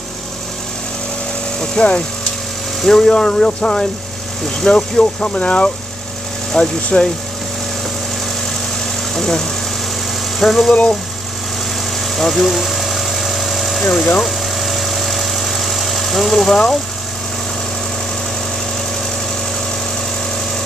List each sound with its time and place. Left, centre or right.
1.6 s speech: centre
9.1 s speech: centre
12.2 s engine: centre
14.2 s engine: centre